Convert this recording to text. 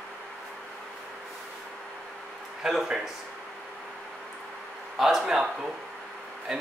Hello friends, आज मैं आपको।